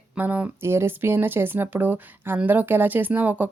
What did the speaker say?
మనం ఏ రెసిపీ అయినా చేసినప్పుడు అందరూ ఒకేలా చేసినా ఒక్కొక్క.